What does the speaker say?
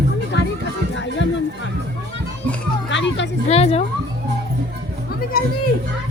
গাড়ির কাছে যাই, আমি গাড়ির কাছে। হ্যাঁ, যাও।